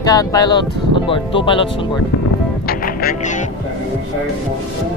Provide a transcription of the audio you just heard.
Second pilot on board. Two pilots on board. Thank you.